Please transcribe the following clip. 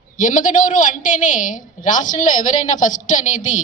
ఎమ్మిగనూరు అంటేనే రాష్ట్రంలో ఎవరైనా ఫస్ట్ అనేది.